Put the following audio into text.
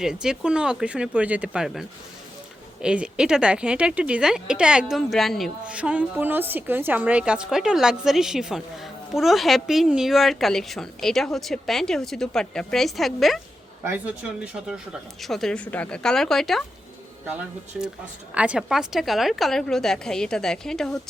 যে কোনো অকেশনে পরে যেতে পারবেন। এই যে এটা দেখেন, এটা একটা ডিজাইন, এটা একদম ব্র্যান্ড নিউ, সম্পূর্ণ সিকোয়েন্সে আমরা এই কাজ করি। এটা লাক্সারি শিফন, পুরো happy new year collection. এটা হচ্ছে প্যান্ট, এটা হচ্ছে দুপাট্টা। প্রাইস থাকবে? প্রাইস হচ্ছে অনলি 1700 টাকা। 1700 টাকা। কালার কয়টা? কালার হচ্ছে পাঁচটা। আচ্ছা, পাঁচটা কালার। কালারগুলো দেখাই। এটা দেখেন, এটা হচ্ছে।